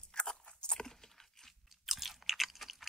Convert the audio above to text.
(no speech)